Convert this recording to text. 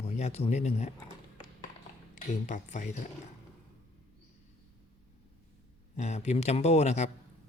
ขออนุญาตซูมนิดนึงฮะ ลืมปรับไฟซะ พิมพ์จัมโบ้นะครับ